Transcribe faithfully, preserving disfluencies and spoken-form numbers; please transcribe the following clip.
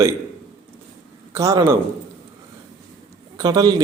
காரணம், கடல்.